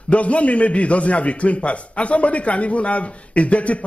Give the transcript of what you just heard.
Does not mean maybe he doesn't have a clean past. And somebody can even have a dirty past.